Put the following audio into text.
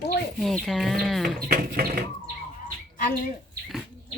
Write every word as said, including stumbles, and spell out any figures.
นี่ค่ะ อัน